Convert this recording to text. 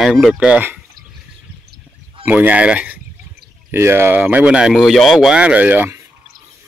Cũng được 10 ngày rồi. Thì mấy bữa nay mưa gió quá rồi.